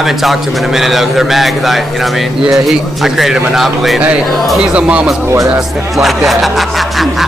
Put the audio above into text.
I haven't talked to him in a minute though, because they're mad because I, you know what I mean? Yeah, I created a monopoly. Hey, he's a mama's boy. That's like that.